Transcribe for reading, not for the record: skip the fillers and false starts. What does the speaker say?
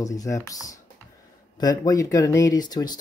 All these apps. But what you're going to need is to install.